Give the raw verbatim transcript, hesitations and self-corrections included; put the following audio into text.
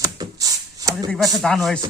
আপনি দেখবেন একটা ধান হয়েছে।